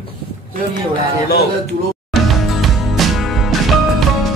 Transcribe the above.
这个没有啦，猪肉。这个猪肉。